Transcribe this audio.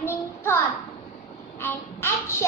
Thought and action.